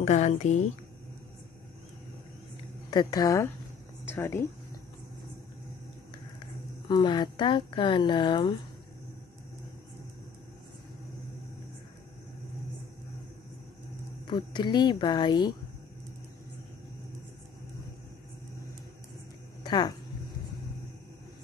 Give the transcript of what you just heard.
गांधी तथा माता का नाम पुतलीबाई था।